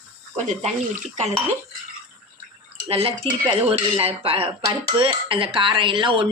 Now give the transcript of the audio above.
கொஞ்சம் தண்ணி ஊற்றி கலந்து நல்லா திருப்பி அதை ஒரு பருப்பு அந்த காரம் எல்லாம் ஒன்று.